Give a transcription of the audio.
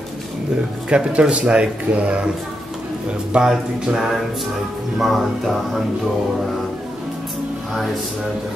The capitals like Baltic lands, like Malta, Andorra, Iceland.